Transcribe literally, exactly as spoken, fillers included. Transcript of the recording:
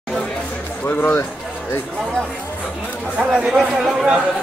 Voy, brother. Hey. A la derecha, Laura.